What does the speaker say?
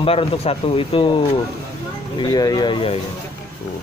Lembar untuk satu itu. Iya. Tuh.